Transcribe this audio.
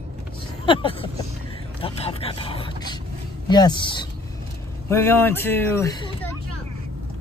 The Pokeballs. Yes. We're going to.